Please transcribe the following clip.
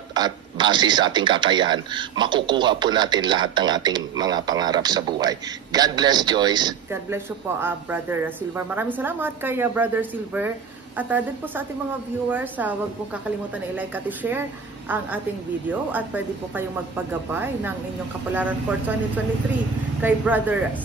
At base sa ating kakayahan, makukuha po natin lahat ng ating mga pangarap sa buhay. God bless, Joyce. God bless you po, Brother Silver. Maraming salamat kay Brother Silver. At din po sa ating mga viewers, huwag pong kakalimutan na i-like at i-share ang ating video. At pwede po kayong magpagabay ng inyong kapalaran for 2023 kay Brother